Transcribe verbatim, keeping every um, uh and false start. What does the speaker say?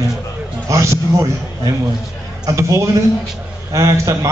Hartstikke mooi, hè? Heel mooi. En de volgende? Uh, ik sta.